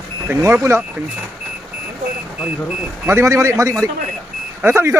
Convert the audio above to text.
തെങ്ങ് കുഴപ്പമില്ല. തെങ്ങ് മതി മതി മതി മതി മതി. അത് സർവീസ്.